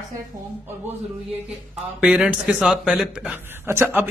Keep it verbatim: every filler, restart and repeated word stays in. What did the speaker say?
At home और वो जरूरी है कि आप पेरेंट्स के साथ पहले। अच्छा, अब।